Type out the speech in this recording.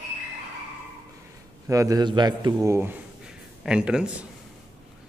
So this is back to entrance.